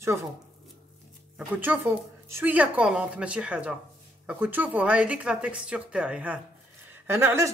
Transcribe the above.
شوفوا، راكو تشوفوا شوية collante ماشي حاجة. راكو تشوفوا هاي ليك la texture تاعي. ها أنا علاش.